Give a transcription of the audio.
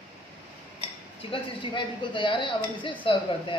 Chicken 65 बिल्कुल तैयार है। अब हम इसे सर्व करते हैं।